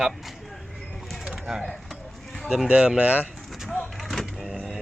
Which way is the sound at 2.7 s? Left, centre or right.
Right.